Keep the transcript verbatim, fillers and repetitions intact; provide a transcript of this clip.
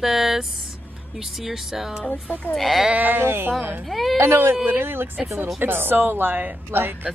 This, you see yourself. It looks like a, like a, a little phone. Hey. I know, it literally looks like a little phone. It's so light. Like, oh,